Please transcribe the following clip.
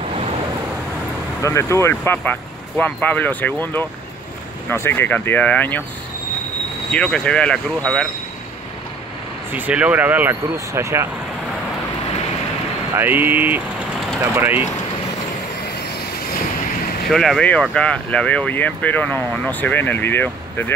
Donde estuvo el Papa Juan Pablo II, no sé qué cantidad de años. Quiero que se vea la cruz, a ver si se logra ver la cruz allá. Ahí, está por ahí. Yo la veo acá, la veo bien, pero no se ve en el video. Tendría